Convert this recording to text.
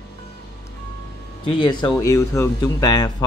Chúa Giêsu yêu thương chúng ta.